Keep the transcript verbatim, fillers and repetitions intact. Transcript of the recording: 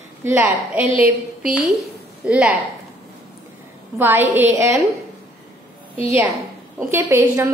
Lap, L A P, lap. Y A M, yam. Okay, page number.